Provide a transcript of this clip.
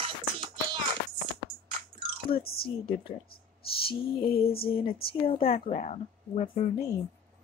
To dance. Let's see the dress. She is in a teal background with her name.